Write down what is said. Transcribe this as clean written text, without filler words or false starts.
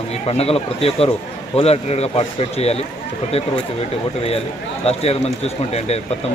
ఈ పండుగలో ప్రతి ఒక్కరూ హోల్ హార్టెడ్గా పార్టిసిపేట్ చేయాలి. ప్రతి ఒక్కరు వచ్చి ఓటు వేయాలి. లాస్ట్ ఇయర్ మనం చూసుకుంటే అంటే 19.